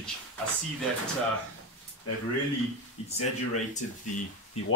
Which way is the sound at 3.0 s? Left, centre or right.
Centre.